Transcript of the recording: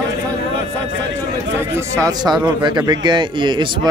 ये जी 700 रुपये के बिक गए ये इस।